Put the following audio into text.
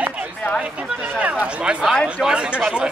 Beeinflusst das eindeutig.